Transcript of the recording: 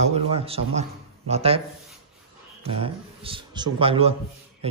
6 cái loa 6 mặt, loa tép. Đấy, xung quanh luôn.